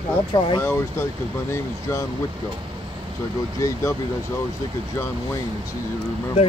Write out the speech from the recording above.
I'll try. I always thought, because my name is John Witko. So I go JW, I always think of John Wayne. It's easy to remember. There